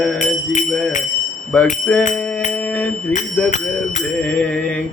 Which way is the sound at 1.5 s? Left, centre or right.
Centre.